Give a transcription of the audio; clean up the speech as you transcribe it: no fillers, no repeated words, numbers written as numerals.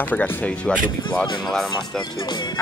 I forgot to tell you too, I do be vlogging a lot of my stuff too.